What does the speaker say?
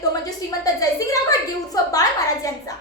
तो म्हणजे श्रीमंत जयसिंगराव घाटगे उर्फ बाळ महाराज यांचा.